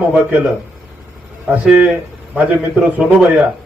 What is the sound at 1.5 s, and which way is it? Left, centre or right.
A man's voice, centre.